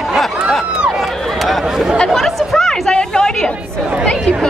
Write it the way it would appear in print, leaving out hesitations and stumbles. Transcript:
And what a surprise! I had no idea. Thank you, Coach.